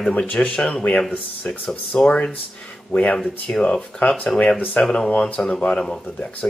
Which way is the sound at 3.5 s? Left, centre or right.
Centre.